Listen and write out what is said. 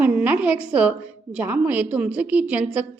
भन्नाट हॅक्स, ज्यामुळे तुमचं किचन.